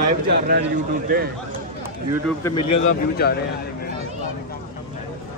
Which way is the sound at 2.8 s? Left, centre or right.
Left.